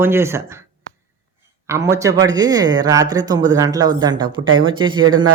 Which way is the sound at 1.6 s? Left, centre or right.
Centre.